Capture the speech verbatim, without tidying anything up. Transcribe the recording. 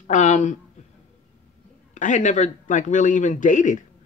Um, I had never like really even dated.